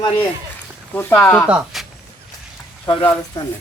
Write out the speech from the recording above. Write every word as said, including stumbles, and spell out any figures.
মানে তোতা। তোতা। সব রাজস্থানে।